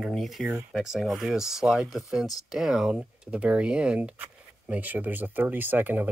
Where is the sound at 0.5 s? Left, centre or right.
Centre.